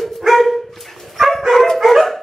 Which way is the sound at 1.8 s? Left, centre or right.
Centre.